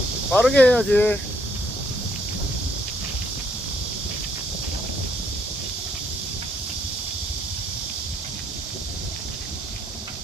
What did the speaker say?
빠르게 해야지.